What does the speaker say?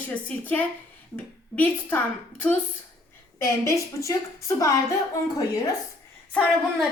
Sirke, bir tutam tuz, 5,5 su bardağı un koyuyoruz. Sonra bunları